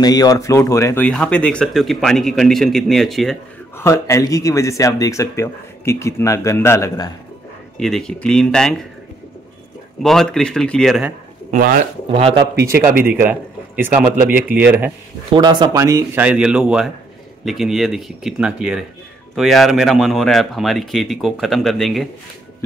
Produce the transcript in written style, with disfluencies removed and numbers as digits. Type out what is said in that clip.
नहीं और फ्लोट हो रहे हैं। तो यहाँ पे देख सकते हो कि पानी की कंडीशन कितनी अच्छी है और एल्गी की वजह से आप देख सकते हो कि कितना गंदा लग रहा है। ये देखिए क्लीन टैंक बहुत क्रिस्टल क्लियर है, वहाँ का पीछे का भी दिख रहा है, इसका मतलब ये क्लियर है। थोड़ा सा पानी शायद येलो हुआ है, लेकिन ये देखिए कितना क्लियर है। तो यार मेरा मन हो रहा है आप हमारी खेती को ख़त्म कर देंगे।